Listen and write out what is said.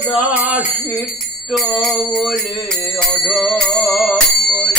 দাসিত্ব বলে অধম।